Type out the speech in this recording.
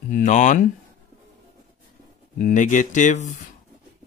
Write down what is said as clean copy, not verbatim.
Non-negative.